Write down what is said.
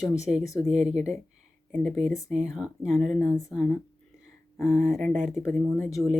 ഈശോമിശിഹായ്ക്ക് സ്തുതിയായിരിക്കട്ടെ. എന്റെ പേര് സ്നേഹ, ഞാനൊരു നേഴ്സാണ്. 2013 ജൂലൈ.